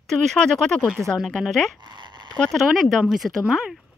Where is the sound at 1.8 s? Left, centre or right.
Right.